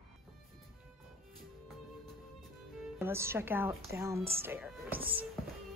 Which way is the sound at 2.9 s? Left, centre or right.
Centre.